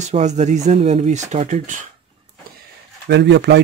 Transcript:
This was the reason when we applied.